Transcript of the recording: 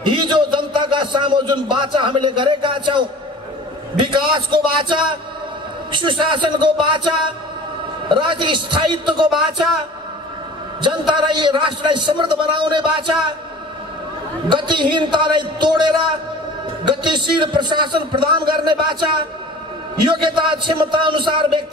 हिजो जनताका सामु जुन बाचा हामीले गरेका छौँ, विकासको बाचा, सुशासनको बाचा, राजनीतिक स्थायित्वको बाचा, जनतालाई राष्ट्रलाई समृद्ध बनाउने बाचा, गतिहीनतालाई तोडेर गतिशील प्रशासन प्रदान गर्ने बाचा, योग्यता क्षमता अनुसार व्यक्ति।